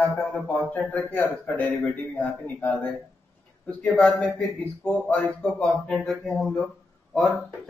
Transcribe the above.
पे हम लोग कांस्टेंट रखे और इसका डेरिवेटिव यहाँ पे निकाल रहे हैं। उसके बाद में फिर इसको और इसको कांस्टेंट रखे हम लोग और।